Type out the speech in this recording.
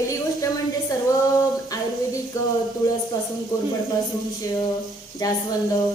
पहिली गोष्ट म्हणजे सर्व आयुर्वेदिक तुळसपासून, कोरफडपासून, जास्वंद.